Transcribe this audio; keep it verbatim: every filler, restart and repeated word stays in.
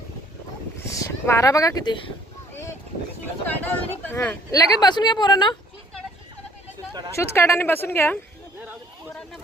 वारा बघा किती. हा, लगेच बसून घ्या पोरांना. शूज काढा आणि बसून घ्या.